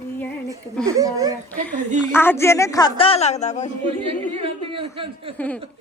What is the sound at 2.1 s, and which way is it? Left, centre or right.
Speech, centre.